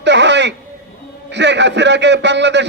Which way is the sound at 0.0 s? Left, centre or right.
Right.